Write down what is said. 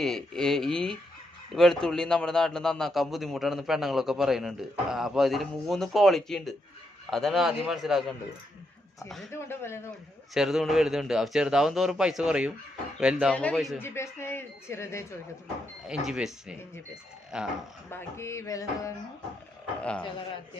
ഈ വെളുത്തുള്ളി നമ്മുടെ നാട്ടിൽ നന്നാക്കാൻ ബുദ്ധിമുട്ടാണെന്ന് പെണ്ണുങ്ങളൊക്കെ പറയുന്നുണ്ട്. അപ്പോൾ അതിന് മൂന്ന് ക്വാളിറ്റി ഉണ്ട്. അതാണ് ആദ്യം മനസ്സിലാക്കേണ്ടത്. ചെറുതുണ്ട് വലുതുണ്ട്. ചെറുതുണ്ട് വലുതുണ്ട്. അപ്പൊ ചെറുതാവും തോറും പൈസ കുറയും, വലുതാവുമ്പോൾ പൈസ. ഇഞ്ചി പേസ്റ്റിന് ചെറുതേ ചോദിക്കത്തുള്ളൂ. ഇഞ്ചി പേസ്റ്റിന്. ഇഞ്ചി പേസ്റ്റ്. ബാക്കി വലുത്. ചിലർ.